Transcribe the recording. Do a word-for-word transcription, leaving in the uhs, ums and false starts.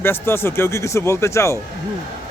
ব্যস্ত আছো, কেউ কি কিছু বলতে চাও?